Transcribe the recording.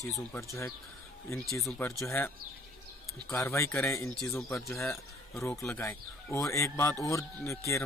इन चीज़ों पर जो है कार्रवाई करें, इन चीज़ों पर जो है रोक लगाएं। और एक बात और।